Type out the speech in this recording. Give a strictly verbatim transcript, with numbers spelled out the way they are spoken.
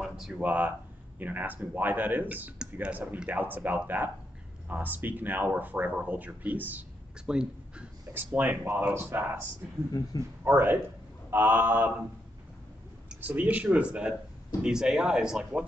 To uh, you know, ask me why that is. If you guys have any doubts about that, uh, speak now or forever hold your peace. Explain. Explain. Wow, that was fast. All right. Um, so the issue is that these A Is, like what